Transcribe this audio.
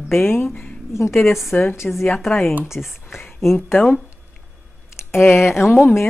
Bem interessantes e atraentes. Então, é um momento.